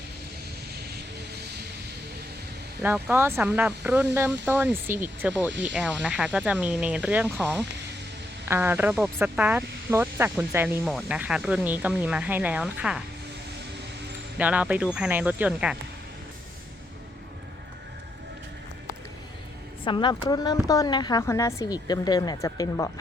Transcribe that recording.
แล้วก็สำหรับรุ่นเริ่มต้น Civic Turbo EL นะคะ ก็จะมีในเรื่องของ ระบบสตาร์ทรถจากกุญแจรีโมทนะคะ รุ่นนี้ก็มีมาให้แล้วนะคะ เดี๋ยวเราไปดูภายในรถยนต์กัน สำหรับรุ่นเริ่มต้นนะคะ Honda Civic เดิมๆเนี่ยจะเป็นเบาะ